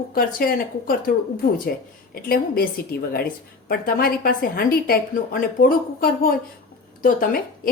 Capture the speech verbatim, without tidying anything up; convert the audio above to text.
Cooker છે અને cooker થોડું ઊભું છે એટલે હું બે સીટી વગાડીશ, પણ તમારી પાસે હાંડી ટાઈપનું અને પોળું કુકર હોય તો તમે.